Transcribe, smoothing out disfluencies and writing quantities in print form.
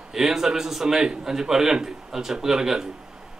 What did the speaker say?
ఏమేం సర్వీసెస్ ఉన్నాయి అని చెప్పి అడగండి, వాళ్ళు చెప్పగలగాలి.